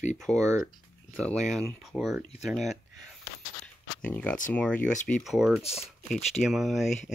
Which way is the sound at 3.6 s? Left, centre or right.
Centre.